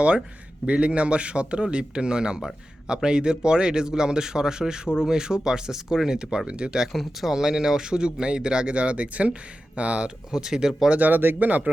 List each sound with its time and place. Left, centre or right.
0.7 s speech: right
6.9 s speech: centre; by 10.1 s right
10.3 s speech: centre
11.0 s speech: right